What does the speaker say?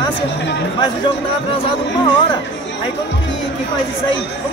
Mas o jogo estava atrasado uma hora. Aí como que faz isso aí? Como